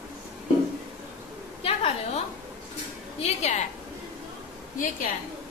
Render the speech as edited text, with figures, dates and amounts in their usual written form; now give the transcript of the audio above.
क्या खा रहे हो? ये क्या है? ये क्या है?